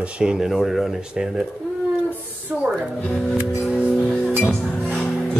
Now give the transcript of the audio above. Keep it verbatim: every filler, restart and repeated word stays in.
Machine in order to understand it. Mm, sort of.